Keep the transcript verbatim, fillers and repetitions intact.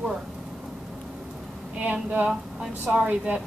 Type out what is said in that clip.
Work. And uh, I'm sorry that.